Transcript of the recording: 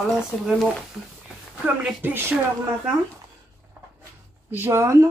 Là, c'est vraiment comme les pêcheurs marins. Jaune.